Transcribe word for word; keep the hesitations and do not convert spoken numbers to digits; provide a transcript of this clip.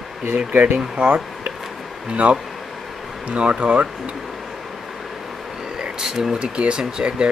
Is it getting hot? Nope, not hot. Let's remove the case and check that.